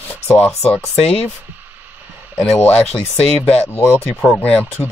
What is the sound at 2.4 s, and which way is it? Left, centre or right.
Speech, left.